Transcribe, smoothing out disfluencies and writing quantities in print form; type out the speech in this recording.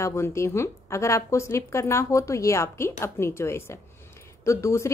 बुनती हूँ। अगर आपको स्लिप करना हो तो ये आपकी अपनी चॉइस है। तो दूसरी